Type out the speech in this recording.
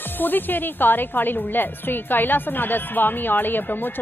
புதுச்சேரி காரைக்காலில் உள்ள ஸ்ரீ கைலாசநாதர் சுவாமி ஆலய பிரம்மோற்சவ.